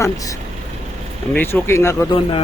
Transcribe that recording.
May suki nga ako doon na.